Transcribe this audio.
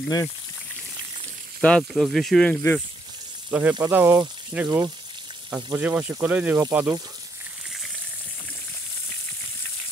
Start rozwiesiłem, gdyż trochę padało śniegu, a spodziewam się kolejnych opadów.